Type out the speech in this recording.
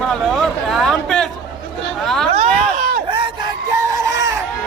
Rampage.